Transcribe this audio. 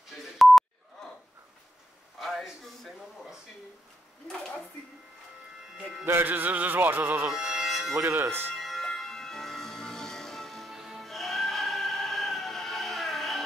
Alright, say no more. I see you. Yeah, I see you. No, just watch. Look at this.